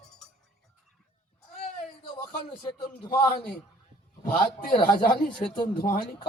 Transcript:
એ તો વખત શેતન ધુવાની વાત તે રાજાની શેતન ધુવાની.